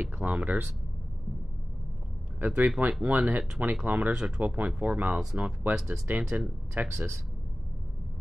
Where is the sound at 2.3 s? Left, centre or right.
Right.